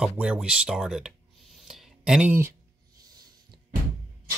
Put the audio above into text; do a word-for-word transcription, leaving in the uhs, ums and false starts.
of where we started. Any